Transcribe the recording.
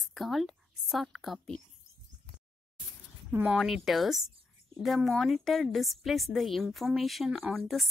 It's called softcopy. Monitors. The monitor displays the information on the